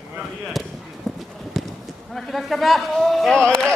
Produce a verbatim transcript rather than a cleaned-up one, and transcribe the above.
Yes. Okay, let's go back. Oh, yeah.